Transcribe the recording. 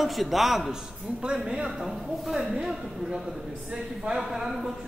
De dados implementa um complemento para o JDBC que vai operar no banco de